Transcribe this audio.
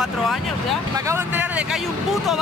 4 años ya. Me acabo de enterar de que hay un puto